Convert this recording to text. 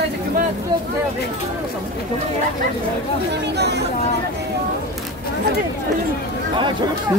이제 그만 뛰어주세요. 네.